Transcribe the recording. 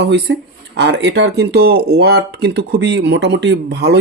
হয়েছে। আর এটার কিন্তু ওয়াট কিন্তু খুবই মোটামুটি ভালোই।